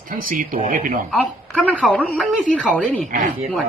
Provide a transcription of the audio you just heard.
ทั้งสี่ตัวเลยพี่น้อง เอา คันมันเข้า มันมีสิทธิ์เข้าเด้นี่ งวด